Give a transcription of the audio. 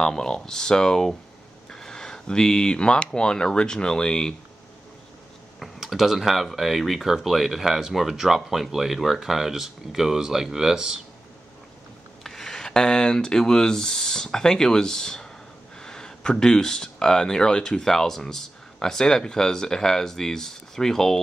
So the Mach1 originally doesn't have a recurve blade. It has more of a drop point blade where it kind of just goes like this. And it was, I think it was produced in the early 2000s. I say that because it has these three holes.